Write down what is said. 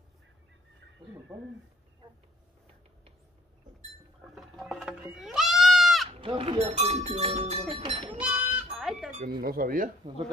Pásame el palo. Ay, ya te dije. Yo no sabía.